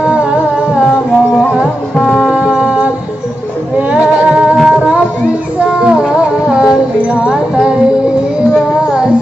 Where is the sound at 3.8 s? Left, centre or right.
Right.